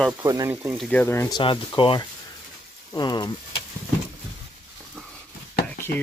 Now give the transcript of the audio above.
Start putting anything together inside the car. Back here.